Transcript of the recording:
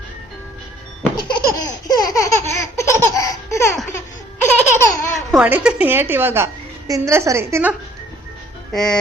ಹೊಡಿತೀನಿ ಏಟ್ ಇವಾಗ. ತಿಂದ್ರೆ ಸರಿ, ತಿನ್ನೋ. ಏ.